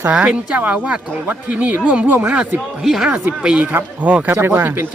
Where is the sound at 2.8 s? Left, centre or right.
Centre.